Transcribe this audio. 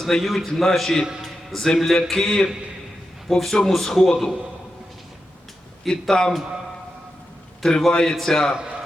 Визнають наші земляки по всьому Сходу. І там триває ця